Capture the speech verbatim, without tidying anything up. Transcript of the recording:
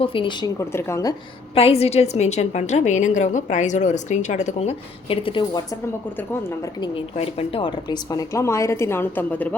Finishing கொடுத்துருக்காங்க. Price details mention பண்ணுறேன். வேணுங்கிறவங்க ப்ரைஸோட ஒரு ஸ்க்ரீன்ஷாட் எடுத்துக்கோங்க. எடுத்துகிட்டு வாட்ஸ்அப் நம்பர் கொடுத்துருக்கோம். அந்த நம்பருக்கு நீங்கள் என்கொயரி பண்ணிட்டு ஆர்டர் ப்ளேஸ் பண்ணிக்கலாம். ஆயிரத்தி நானூற்றம்பது ரூபா.